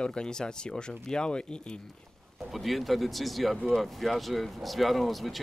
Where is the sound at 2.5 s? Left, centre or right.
Centre.